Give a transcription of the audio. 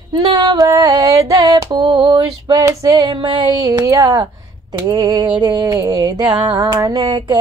नवद पुष्प से मैया तेरे ध्यान।